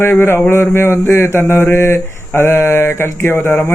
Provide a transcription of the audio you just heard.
நிறைய பேர் அவ்வளோருமே வந்து தன்னவர் அதை கல்கி அவதாரமாக.